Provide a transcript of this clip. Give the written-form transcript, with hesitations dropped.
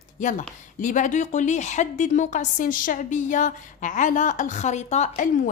يلا اللي بعده يقول لي حدد موقع الصين الشعبية على الخريطة.